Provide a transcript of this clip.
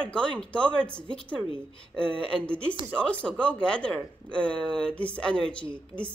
Going towards victory, and this is also go-getter, this energy.